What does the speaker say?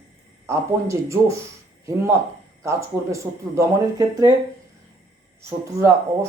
আপন যে জোশ, হিম্মত কাজ করবে শত্রু দমনের ক্ষেত্রে। শত্রুরা অবশ্যই।